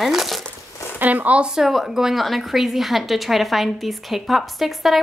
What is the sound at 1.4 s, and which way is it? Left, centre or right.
Speech, centre.